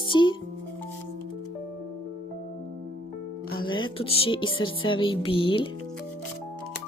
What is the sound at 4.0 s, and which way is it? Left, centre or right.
Speech, left.